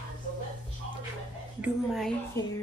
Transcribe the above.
Do my hair.